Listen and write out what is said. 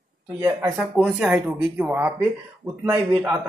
तो ये ऐसा कौन सी हाइट होगी कि वहां पे उतना ही वेट आता।